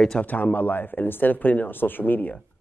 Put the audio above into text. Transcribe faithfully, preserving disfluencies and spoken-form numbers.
Tough time in my life, and instead of putting it on social media,